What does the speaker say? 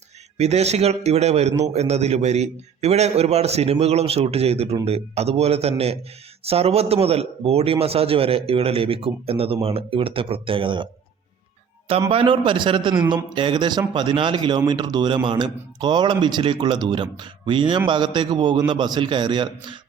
വിദേശികൾ ഇവിടെ വരുന്നു എന്നതിലുപരി ഇവിടെ ഒരുപാട് സിനിമകളും ഷൂട്ട് ചെയ്തിട്ടുണ്ട്. അതുപോലെ തന്നെ സർബത്ത് മുതൽ ബോഡി മസാജ് വരെ ഇവിടെ ലഭിക്കും എന്നതുമാണ് ഇവിടുത്തെ പ്രത്യേകത. തമ്പാനൂർ പരിസരത്ത് നിന്നും ഏകദേശം 14 കിലോമീറ്റർ ദൂരമാണ് കോവളം ബീച്ചിലേക്കുള്ള ദൂരം. വിഴിഞ്ഞം ഭാഗത്തേക്ക് പോകുന്ന ബസ്സിൽ കയറിയാൽ